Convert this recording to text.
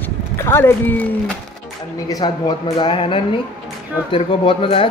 खा लेगी। अन्नी के साथ बहुत मज़ा आया है ना अन्नी? और तेरे को बहुत मज़ा आया।